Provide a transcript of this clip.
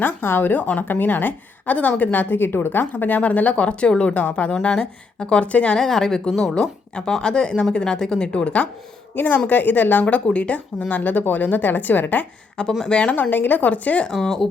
ആ ഒരു ഉണക്കമീനാണ്. അത് നമുക്കിതിനകത്തേക്ക് ഇട്ട് കൊടുക്കാം. അപ്പോൾ ഞാൻ പറഞ്ഞല്ലോ കുറച്ചേ ഉള്ളൂ കേട്ടോ. അപ്പോൾ അതുകൊണ്ടാണ് കുറച്ച് ഞാൻ കറി വെക്കുന്നുള്ളൂ. അപ്പോൾ അത് നമുക്കിതിനകത്തേക്കൊന്ന് ഇട്ട് കൊടുക്കാം. ഇനി നമുക്ക് ഇതെല്ലാം കൂടെ കൂടിയിട്ട് ഒന്ന് നല്ലതുപോലെ ഒന്ന് തിളച്ച് വരട്ടെ. അപ്പം വേണമെന്നുണ്ടെങ്കിൽ കുറച്ച്